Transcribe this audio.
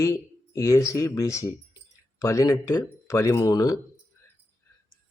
AC BC 18 13.